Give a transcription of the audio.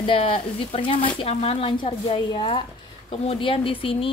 Ada zippernya masih aman, lancar jaya. Kemudian di sini